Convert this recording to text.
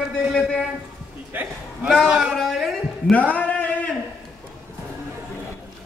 देख लेते हैं। ठीक है। नारायण नारायण।